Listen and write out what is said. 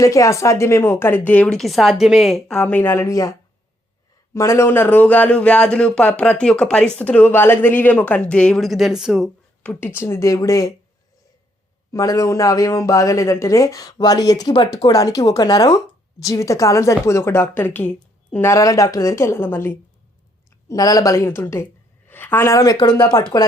మనుషులకే అసాధ్యమేమో, కానీ దేవుడికి సాధ్యమే. ఆమేన్, హల్లెలూయా. మనలో ఉన్న రోగాలు, వ్యాధులు, ప్రతి ఒక్క పరిస్థితులు వాళ్ళకి తెలియవేమో, కానీ దేవుడికి తెలుసు. పుట్టించింది దేవుడే. మనలో ఉన్న అవయవం బాగాలేదంటేనే వాళ్ళు ఎతికి పట్టుకోవడానికి ఒక నరం జీవితకాలం సరిపోదు ఒక డాక్టర్కి. నరాల డాక్టర్ దగ్గరికి వెళ్ళాలి మళ్ళీ. నరాల బలహీనత ఉంటే ఆ నరం ఎక్కడుందా పట్టుకోవడానికి.